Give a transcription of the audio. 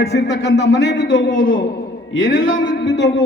ಕಟ್ಸಿರ್ತಕ್ಕಂಥ ಮನೆ ಬಿದ್ದು ಹೋಗ್ಬೋದು, ಏನೆಲ್ಲ ಬಿದ್ದು ಹೋಗ್ಬೋದು.